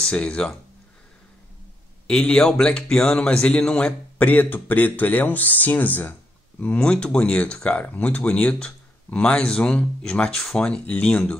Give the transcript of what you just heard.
Vocês, ó. Ele é o Black Piano, mas ele não é preto, preto, ele é um cinza. Muito bonito, cara, muito bonito. Mais um smartphone lindo.